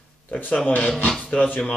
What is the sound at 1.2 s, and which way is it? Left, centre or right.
Music, left.